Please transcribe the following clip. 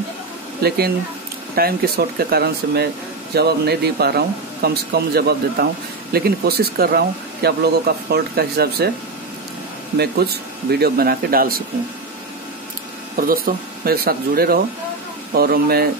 लेकिन टाइम के शॉर्ट के कारण से मैं जवाब नहीं दे पा रहा हूँ, कम से कम जवाब देता हूँ, लेकिन कोशिश कर रहा हूँ कि आप लोगों का फॉल्ट का हिसाब से मैं कुछ वीडियो बना के डाल सकूँ। और दोस्तों मेरे साथ जुड़े रहो और मैं।